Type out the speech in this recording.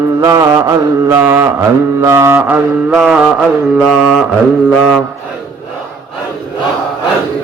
আল্লাহ আল্লাহ আল্লাহ আল্লাহ আল্লাহ।